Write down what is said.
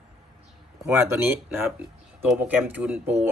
เพราะว่าตัวนี้นะครับ ตัวโปรแกรม Tune Pro.